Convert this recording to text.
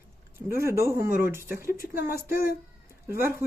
Дуже довго морочиться. Хлібчик намастили, зверху.